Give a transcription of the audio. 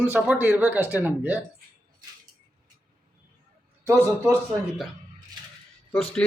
ನಿಮ್ಮ ಸಪೋರ್ಟ್ ಇರಬೇಕಷ್ಟೇ ನಮಗೆ. ತೋರ್ಸು, ತೋರ್ಸು ಸಂಗೀತ, ತೋರ್ಸು.